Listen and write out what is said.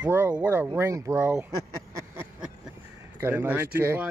Bro, what a ring, bro. Got a nice J.